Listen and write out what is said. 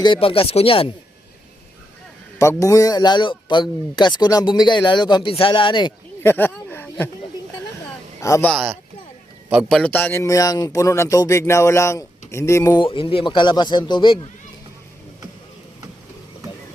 Bumigay pang kasko niyan. Lalo, pag kasko na bumigay, lalo pang pinsalaan eh. Yung dingding talaga. Aba, pagpalutangin mo yung puno ng tubig na walang, hindi makalabas yung tubig.